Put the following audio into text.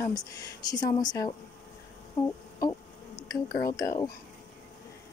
Comes. She's almost out. Oh, oh, go girl, go.